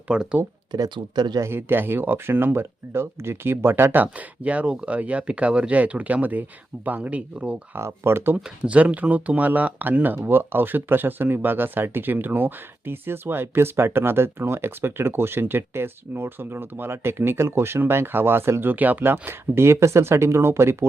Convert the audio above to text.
पडतो? तर याचं उत्तर जे आहे ते आहे ऑप्शन नंबर ड, जे की बटाटा या पिकावर जे आहे थोडक्यामध्ये बांगडी रोग हा पडतो. जर मित्रांनो, तुम्हाला अन्न व औषध प्रशासन विभागासाठीचे मित्रांनो TCS व IPS pattern आता मित्रांनो एक्सपेक्टेड क्वेश्चनचे टेस्ट नोट्स, मित्रांनो, तुम्हाला technical question bank हवा असेल, जो की आपला DFSLसाठी मित्रांनो परिपूर्ण.